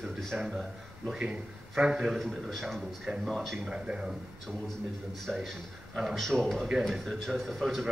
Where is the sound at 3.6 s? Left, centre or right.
Centre.